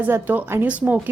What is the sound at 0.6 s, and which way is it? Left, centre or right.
Speech, right.